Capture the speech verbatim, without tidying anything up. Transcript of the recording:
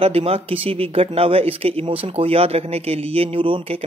दिमाग किसी भी घटना व इसके इमोशन को याद रखने के लिए न्यूरॉन के।